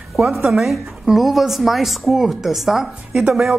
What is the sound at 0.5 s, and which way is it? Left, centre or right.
Speech, centre.